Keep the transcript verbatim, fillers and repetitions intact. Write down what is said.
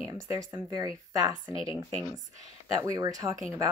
There's some very fascinating things that we were talking about.